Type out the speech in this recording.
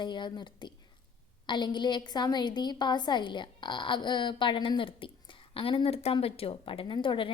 അത് നിർത്തി. അല്ലെങ്കിൽ എക്സാം എഴുതി പാസ്സായില്ല, പഠനം നിർത്തി. അങ്ങനെ നിർത്താൻ പറ്റുമോ? പഠനം തുടരേണ്ട.